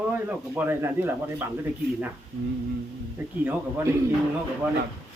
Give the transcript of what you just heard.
ยเราก็บ่ได้นั่นที่ล่ะบ่ได้บังก็ตะกี้นะ อืมอืมอืม ตะกี้เขาก็บ่ได้กินเขาก็บ่ได้ ครับ